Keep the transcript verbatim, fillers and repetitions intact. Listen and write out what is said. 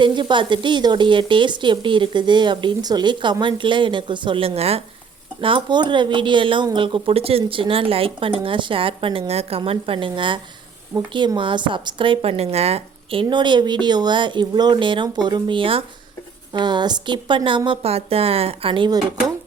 செஞ்சு பார்த்துட்டு இதோடைய டேஸ்ட் எப்படி இருக்குது அப்படின்னு சொல்லி கமெண்ட்டில் எனக்கு சொல்லுங்கள். நான் போடுற வீடியோலாம் உங்களுக்கு பிடிச்சிருந்துச்சின்னா லைக் பண்ணுங்கள், ஷேர் பண்ணுங்கள், கமெண்ட் பண்ணுங்கள், முக்கியமாக சப்ஸ்கிரைப் பண்ணுங்கள். என்னுடைய வீடியோவை இவ்வளோ நேரம் பொறுமையாக ஸ்கிப் பண்ணாமல் பார்த்த அனைவருக்கும்.